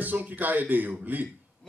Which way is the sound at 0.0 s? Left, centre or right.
Right.